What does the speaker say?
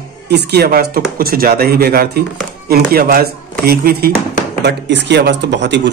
इसकी आवाज़ तो कुछ ज़्यादा ही बेकार थी, इनकी आवाज़ ठीक भी थी, बट इसकी आवाज़ तो बहुत ही बुरी।